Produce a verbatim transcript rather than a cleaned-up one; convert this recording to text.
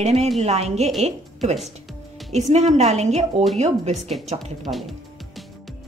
पेड़े में लाएंगे एक ट्विस्ट। इसमें हम डालेंगे Oreo biscuit chocolate वाले।